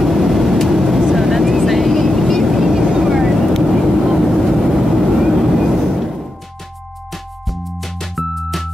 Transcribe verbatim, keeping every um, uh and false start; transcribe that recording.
So that's exciting.